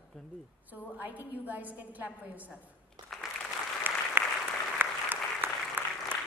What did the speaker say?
So I think you guys can clap for yourself.